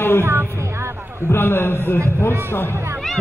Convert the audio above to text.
Ubrane z Polska.